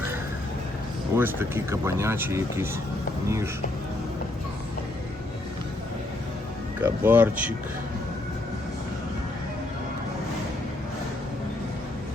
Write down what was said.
Ось такий кабанячий якийсь ніж. Кабарчик.